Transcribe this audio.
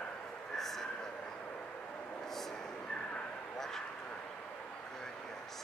Good sit, Bubby. Good sit. Watch it. Good. Good, yes.